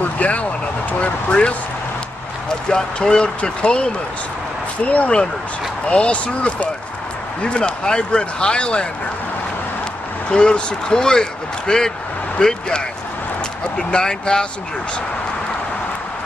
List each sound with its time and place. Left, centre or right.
0.0 s vehicle: left
1.0 s speech: left
2.7 s speech: left
4.8 s speech: left
10.3 s speech: left